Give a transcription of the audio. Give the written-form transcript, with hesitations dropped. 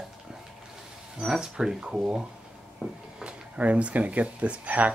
That's pretty cool. Alright, I'm just going to get this pack.